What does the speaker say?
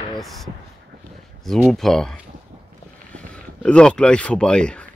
Super. Ist auch gleich vorbei.